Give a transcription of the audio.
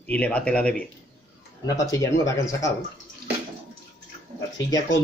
Y le va tela de bien. Una pastilla nueva que han sacado, ¿eh? Pastilla con